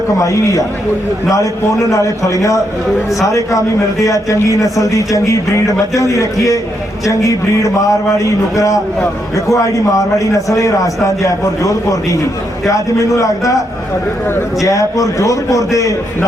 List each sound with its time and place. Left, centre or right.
0.2 s a man's voice: left
14.6 s a man's voice: left